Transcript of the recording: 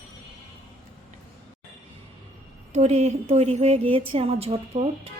তৈরি হয়ে গিয়েছে আমার ঝটপট।